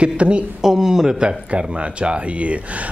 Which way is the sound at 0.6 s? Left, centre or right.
Centre.